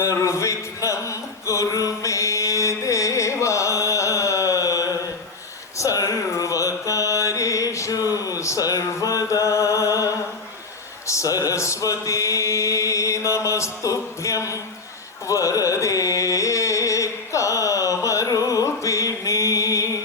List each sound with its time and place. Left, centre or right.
0.0 s a sound: left
5.7 s mantra: left
11.0 s chant: left
15.3 s carnatic music: left